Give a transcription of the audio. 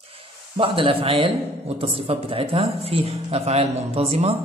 بعض الأفعال والتصريفات بتاعتها، فيه أفعال منتظمة.